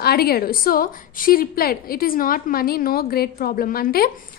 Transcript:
అడిగాడు. So she replied, "It is not money, no great problem." అంటే